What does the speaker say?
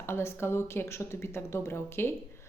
Але сказали: "Окей, якщо тобі так добре, окей".